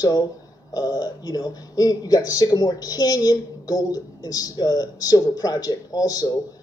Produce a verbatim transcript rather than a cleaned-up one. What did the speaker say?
So, uh, you know, you got the Sycamore Canyon Gold and uh, Silver Project also.